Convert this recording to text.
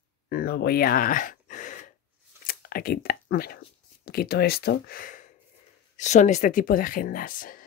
No voy a quitar, bueno, quito esto. Son este tipo de agendas.